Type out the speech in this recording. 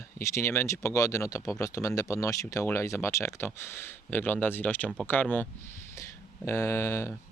Jeśli nie będzie pogody, no to po prostu będę podnosił te ule i zobaczę, jak to wygląda z ilością pokarmu.